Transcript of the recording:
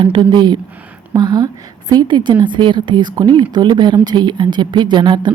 అంటుంది. మహా సీత ఇచ్చిన చీర తీసుకుని తొలి బేరం చెయ్యి అని చెప్పి జనార్దన్.